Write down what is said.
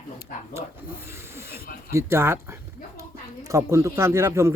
ลงต่ำรถ จิตจาด ขอบคุณทุกท่านที่รับชม